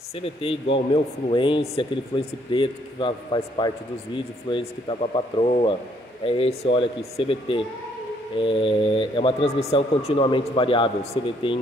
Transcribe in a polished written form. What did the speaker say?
CVT igual o meu Fluence, aquele Fluence preto que faz parte dos vídeos, Fluence que está com a patroa. É esse, olha aqui, CVT. É uma transmissão continuamente variável, CVT em